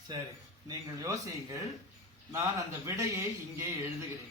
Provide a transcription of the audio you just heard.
சரி, நீங்கள் யோசியுங்கள். நான் அந்த விடையை இங்கே எழுதுகிறேன்.